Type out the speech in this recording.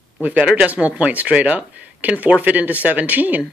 We've got our decimal point straight up. Can 4 fit into 17?